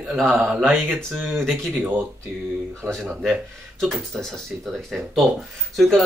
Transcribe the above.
来月できるよっていう話なんで、ちょっとお伝えさせていただきたいのと、それから。